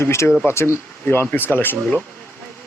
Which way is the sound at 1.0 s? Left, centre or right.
Left.